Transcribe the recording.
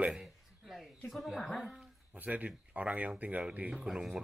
Di gunung mana? Maksudnya di orang yang tinggal di Gunung.